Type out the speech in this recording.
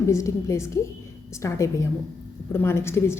Visiting ప్లేస్కి start అయిపోయాము. ఇప్పుడు మా నెక్స్ట్ విజిటింగ్.